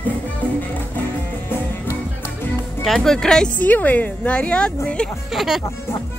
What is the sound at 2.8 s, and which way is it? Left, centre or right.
Speech, centre.